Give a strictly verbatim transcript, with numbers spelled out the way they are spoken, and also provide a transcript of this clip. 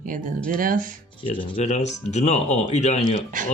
Jeden wyraz. Jeden wyraz. Dno, o, idealnie.